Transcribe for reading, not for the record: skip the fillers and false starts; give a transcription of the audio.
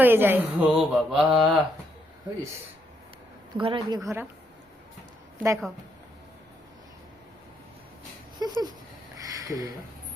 হয়ে যায়। ও বাবা, ইস। ঘোরা, ওইদিকে ঘোরা, দেখো। কি?